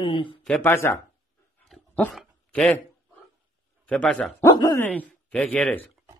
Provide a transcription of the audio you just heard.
¿Qué pasa? ¿Qué? ¿Qué pasa? ¿Qué quieres?